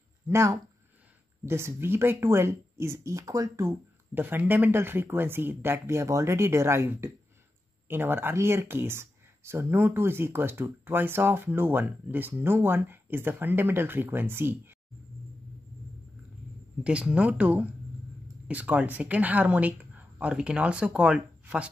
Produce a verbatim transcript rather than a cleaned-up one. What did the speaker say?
Now this V by two L is equal to the fundamental frequency that we have already derived in our earlier case. So nu two is equals to twice of nu one. This nu one is the fundamental frequency. This nu two is called second harmonic, or we can also call first.